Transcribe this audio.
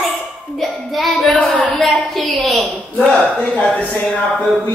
Daddy. We're matching. Look, they got the same outfit we.